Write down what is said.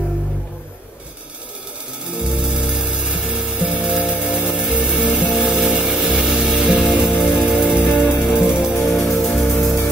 (no speech)